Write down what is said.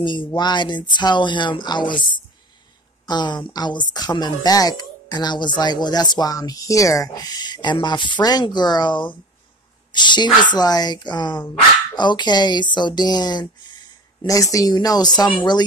Me why I didn't tell him I was coming back. And I was like, well, that's why I'm here. And my friend girl, she was like, okay. So then next thing you know, something really